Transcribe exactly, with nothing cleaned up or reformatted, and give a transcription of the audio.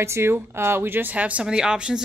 Two, uh, we just have some of the options.